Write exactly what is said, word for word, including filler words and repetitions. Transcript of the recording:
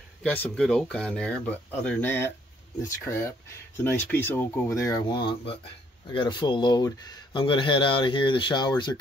Got some good oak on there, but other than that, it's crap. It's a nice piece of oak over there I want, but I got a full load. I'm gonna head out of here. The showers are